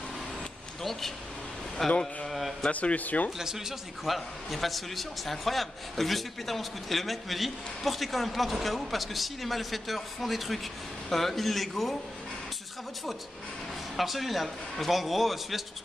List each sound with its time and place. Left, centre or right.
1.8 s a man's voice: centre
2.7 s speech: left
3.3 s a man's voice: centre
13.9 s a man's voice: centre